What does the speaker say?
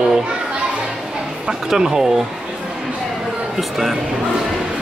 Bacton Hall. Just there.